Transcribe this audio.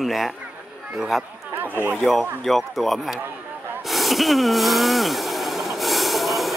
เลยฮะ ดูครับโอ้โหโยกตัวมาก